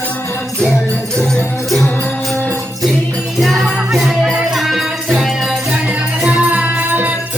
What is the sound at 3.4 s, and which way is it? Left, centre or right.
Music, centre.